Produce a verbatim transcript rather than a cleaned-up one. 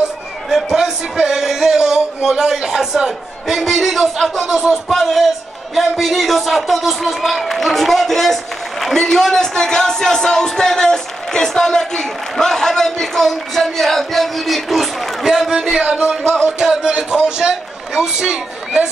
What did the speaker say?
Del príncipe heredero Moulay El Hassan. Bienvenidos a todos los padres, bienvenidos a todos los, ma- los madres. Millones de gracias a ustedes que están aquí. مرحبا بكم جميعا, bienvenue tous, bienvenue à nos Marocains de l'étranger et aussi les.